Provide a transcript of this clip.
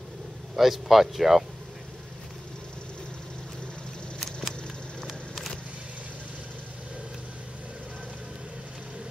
Nice putt, Joe.